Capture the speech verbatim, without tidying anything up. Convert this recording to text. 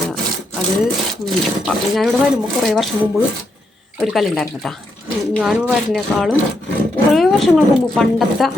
അത് ഞാനിവിടെ വരുമ്പോൾ കുറേ വർഷം മുമ്പ് ഒരു കല്ലുണ്ടായിരുന്നു കേട്ടോ. ഞാൻ വരുന്നേക്കാളും കുറേ വർഷങ്ങൾക്ക് മുമ്പ് പണ്ടത്തെ.